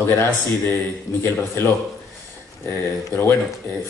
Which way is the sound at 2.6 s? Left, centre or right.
Left.